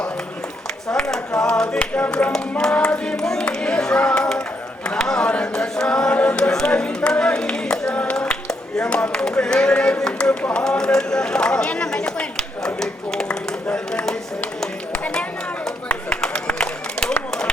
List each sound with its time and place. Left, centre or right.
0.9 s a sound: centre
1.5 s clapping: centre
3.2 s clapping: centre
3.4 s music: centre
4.9 s a sound: centre
9.4 s clapping: centre
10.0 s speech: centre
13.7 s a sound: centre
15.1 s run: centre